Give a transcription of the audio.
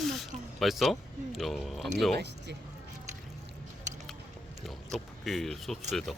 맛있어? 야, 안 매워? 맛있지? 야, 떡볶이 소스에다가.